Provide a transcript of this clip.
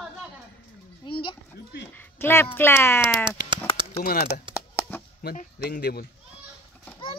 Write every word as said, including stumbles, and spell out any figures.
Clap clap. तू म्हण आता, म्हण, रिंग दे बोल.